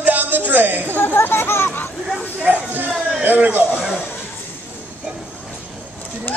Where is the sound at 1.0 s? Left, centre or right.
Left.